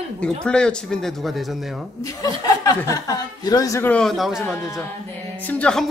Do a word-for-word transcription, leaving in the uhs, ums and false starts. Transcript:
이거 플레이어 칩인데 누가 내셨네요. 네. 이런 식으로 나오시면 안 되죠. 네. 심지어 한